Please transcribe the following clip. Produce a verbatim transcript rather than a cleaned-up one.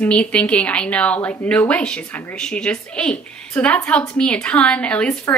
Me thinking, I know, like, no way she's hungry, she just ate. So that's helped me a ton, at least for